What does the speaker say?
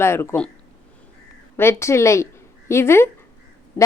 இருக்கும். வெற்றிலை இது.